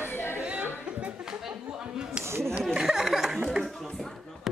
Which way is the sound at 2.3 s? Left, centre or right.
Right.